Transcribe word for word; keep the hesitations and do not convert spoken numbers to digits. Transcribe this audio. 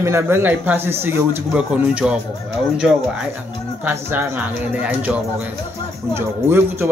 Mina bengingayiphasisi-ke ukuthi kube khona uNjoko. UNjoko hhayi, angiyiphasisanga-ke le yaNjoko-ke. UNjoko uye futhi.